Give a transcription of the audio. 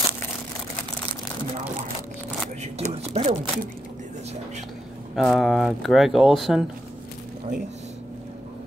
And then I'll line up this as you do it. It's better when two people do this, actually. Greg Olsen. Nice.